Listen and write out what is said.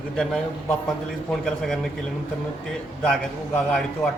त्यांना बाप्पांचा लगेच फोन केला सगळ्यांना. केल्यानंतर ते जाग्यात गाडीत वाट.